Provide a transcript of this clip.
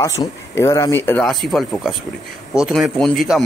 আসুন এবার আমি রাশিফল প্রকাশ করি। প্রথমে পঞ্জিকা।